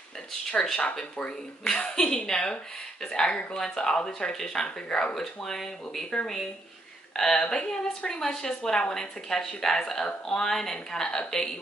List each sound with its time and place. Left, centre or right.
0.5 s a woman's voice: left
3.5 s a woman's voice: centre
5.1 s a woman's voice: centre
7.2 s a woman's voice: centre